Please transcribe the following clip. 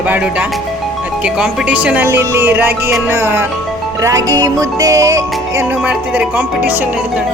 ಬಾಡೂಟ. ಅದಕ್ಕೆ ಕಾಂಪಿಟಿಷನಲ್ಲಿ ಇಲ್ಲಿ ರಾಗಿ ಮುದ್ದೆಯನ್ನು ಮಾಡ್ತಿದ್ದಾರೆ. ಕಾಂಪಿಟಿಷನ್ ನಡೀತಾ.